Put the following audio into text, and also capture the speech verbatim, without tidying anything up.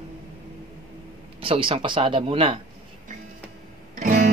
So isang pasada muna.